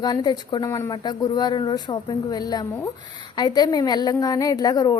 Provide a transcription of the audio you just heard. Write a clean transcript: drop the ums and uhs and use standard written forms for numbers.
కానీ తెచ్చుకున్నాం అనమాట. గురువారం రోజు షాపింగ్కి వెళ్ళాము. అయితే మేము వెళ్ళంగానే ఇట్లాగ రోడ్.